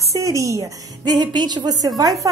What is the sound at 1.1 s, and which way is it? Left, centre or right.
Speech, right.